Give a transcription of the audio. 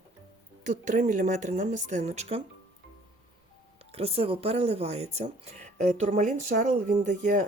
Тут 3 мм намистиночка. Красиво переливається. Турмалін Шарл, він дає